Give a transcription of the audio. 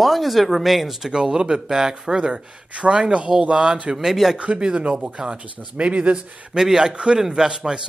Long as it remains, to go a little bit back further, trying to hold on to, maybe I could be the noble consciousness, maybe I could invest myself.